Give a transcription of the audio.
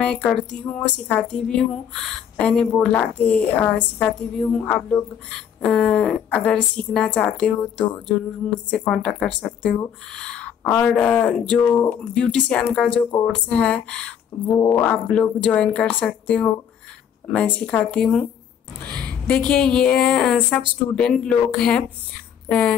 मैं करती हूँ, सिखाती भी हूँ। मैंने बोला कि सिखाती भी हूँ। आप लोग अगर सीखना चाहते हो तो ज़रूर मुझसे कांटेक्ट कर सकते हो। और जो ब्यूटिशियन का जो कोर्स है वो आप लोग ज्वाइन कर सकते हो, मैं सिखाती हूँ। देखिए ये सब स्टूडेंट लोग हैं।